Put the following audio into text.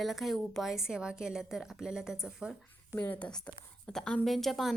काही उपाय सेवा केल्या तर आपल्याला त्याचं फळ मिळत असतं. आता आंब्यांच्या पानां.